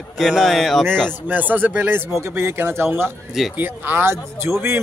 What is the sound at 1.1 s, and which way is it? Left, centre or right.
Speech, right.